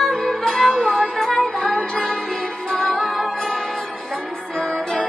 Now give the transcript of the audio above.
把我带到这地方，蓝色的。